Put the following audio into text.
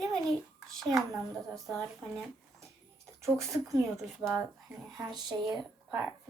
Hani şey anlamda tasarruf, hani işte çok sıkmıyoruz bazı hani her şeyi parfüm.